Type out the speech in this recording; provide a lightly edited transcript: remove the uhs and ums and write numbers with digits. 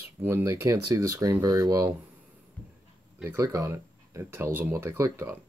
When they can't see the screen very well, they click on it. It tells them what they clicked on.